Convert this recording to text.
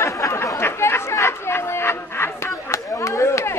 Good try, Jalen. That was good.